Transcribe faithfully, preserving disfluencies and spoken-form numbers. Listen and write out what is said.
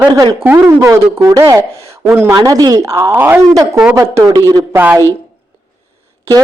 அவர்கள் கூறும்போது கூட உன் மனதில் ஆழ்ந்த கோபத்தோடு இருப்பாய்.